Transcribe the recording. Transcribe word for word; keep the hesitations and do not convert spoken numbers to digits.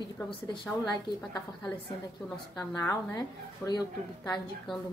Pedir para você deixar o like aí para estar fortalecendo aqui o nosso canal, né? Pro YouTube tá indicando.